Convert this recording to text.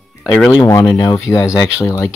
I really want to know if you guys actually like